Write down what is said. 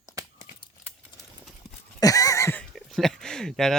ഞാൻ.